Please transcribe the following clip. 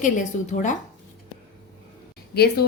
લેશું થોડા. ગેસ.